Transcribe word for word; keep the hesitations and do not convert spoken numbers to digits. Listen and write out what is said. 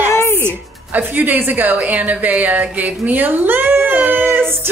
Hey. A few days ago, Anavaeh gave me a list.